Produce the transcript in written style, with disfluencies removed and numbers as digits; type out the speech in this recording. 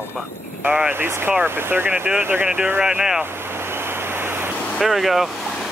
All right, these carp, if they're gonna do it, they're gonna do it right now. Here we go.